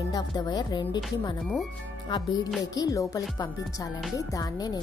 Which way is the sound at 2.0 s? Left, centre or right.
Centre.